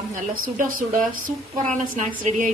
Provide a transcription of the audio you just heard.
நல்லா சுட சுட சூப்பரான ஸ்நாக்ஸ் ரெடி.